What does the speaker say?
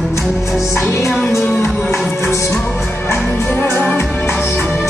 See him move through smoke and mirrors.